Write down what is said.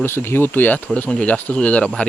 थोडंसं घी होतो या, थोडंसं म्हणजे जास्तच होऊया जरा भारी.